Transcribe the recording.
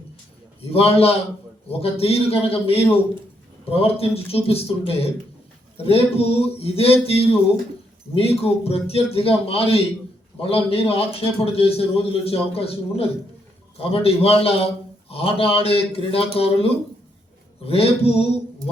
ఇవాళ ఒక తీరు కనుక మీరు ప్రవర్తించి చూపిస్తుంటే రేపు ఇదే తీరు మీకు ప్రత్యర్థిగా మారి మళ్ళా మీరు ఆక్షేపణ చేసే రోజులు వచ్చే అవకాశం ఉన్నది. కాబట్టి ఇవాళ ఆట ఆడే క్రీడాకారులు రేపు.